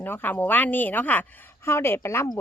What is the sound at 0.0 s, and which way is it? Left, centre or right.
Speech, centre.